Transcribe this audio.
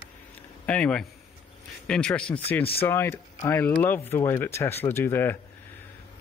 Anyway, interesting to see inside. I love the way that Tesla do their